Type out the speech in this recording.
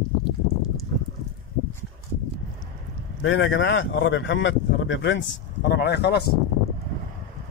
باين يا جماعة. قرب يا محمد، قرب يا برنس، قرب عليا خلاص.